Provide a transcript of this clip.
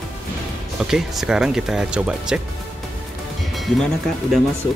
Oke, sekarang kita coba cek. Gimana Kak, udah masuk?